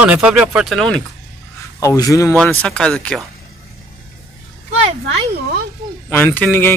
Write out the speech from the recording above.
Não é pra abrir a porta não, Nico. Ó, o Júnior mora nessa casa aqui, ó. Vai, vai logo. Mas não tem ninguém.